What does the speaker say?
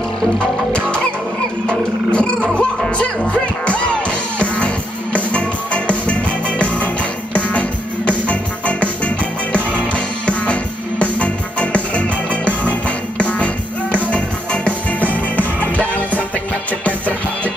Dalam something much better.